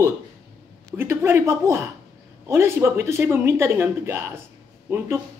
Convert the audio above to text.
Begitu pula di Papua. Oleh sebab itu saya meminta dengan tegas untuk